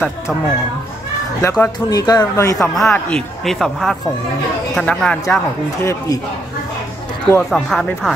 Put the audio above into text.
ตัดสมอง แล้วก็ทุกนี้ก็มีสัมภาษณ์อีกมีสัมภาษณ์ของพนักงานจ้างของกรุงเทพอีก กลัวสัมภาษณ์ไม่ผ่าน